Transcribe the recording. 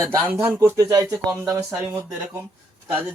দান ধান করতে চাইছে কম দামের শাড়ির মধ্যে এরকম, তাদের।